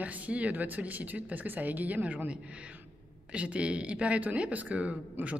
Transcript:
Merci de votre sollicitude parce que ça a égayé ma journée. J'étais hyper étonnée parce que je